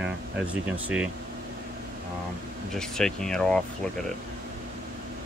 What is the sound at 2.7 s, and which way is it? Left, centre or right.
Speech, centre.